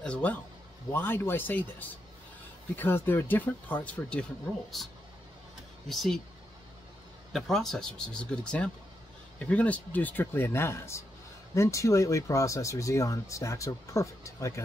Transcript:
As well. Why do I say this? Because there are different parts for different roles. You see, the processors is a good example. If you're going to do strictly a NAS, then two 8-way processor Xeon stacks are perfect, like a